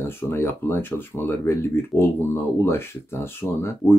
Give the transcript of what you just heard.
Sonra yapılan çalışmalar belli bir olgunluğa ulaştıktan sonra